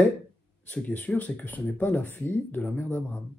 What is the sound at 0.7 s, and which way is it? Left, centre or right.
Speech, left.